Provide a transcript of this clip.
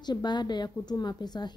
Baada ya kutuma pesa.